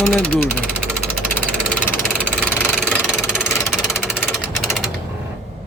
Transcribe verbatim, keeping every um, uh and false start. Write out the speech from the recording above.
Не дуже.